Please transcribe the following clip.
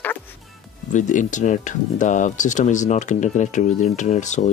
with internet. The system is not connected with the internet, so